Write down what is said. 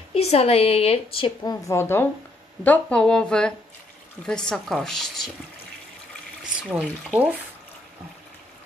I zaleję je ciepłą wodą do połowy wysokości słoików.